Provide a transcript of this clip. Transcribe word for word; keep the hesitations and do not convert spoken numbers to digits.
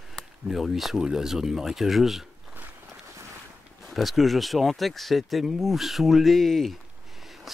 Le ruisseau et la zone marécageuse. Parce que je sentais que c'était moussoulé.